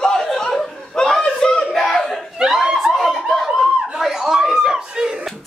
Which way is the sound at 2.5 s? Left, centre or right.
Centre.